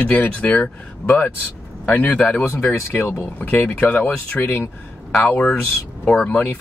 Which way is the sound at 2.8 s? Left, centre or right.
Left.